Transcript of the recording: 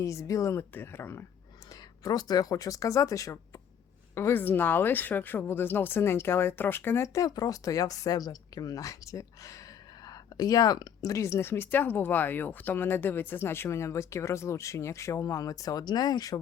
І з білими тиграми. Просто я хочу сказати, щоб ви знали, що якщо буде знов синеньке, але трошки не те, просто я в себе в кімнаті. Я в різних місцях буваю. Хто мене дивиться, знає, що у мене батьків розлучені. Якщо у мами це одне, якщо